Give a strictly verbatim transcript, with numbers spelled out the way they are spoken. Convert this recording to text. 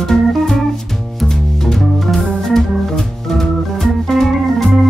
(no speech)